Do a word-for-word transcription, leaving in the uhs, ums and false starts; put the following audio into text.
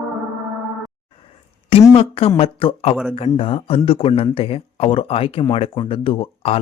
ತಿಮ್ಮಕ್ಕ ಮತ್ತು ಅವರ ಗಂಡ ಅಂದುಕೊಂಡಂತೆ ಅವರು ಆಯ್ಕೆ ಮಾಡಿಕೊಂಡದ್ದು.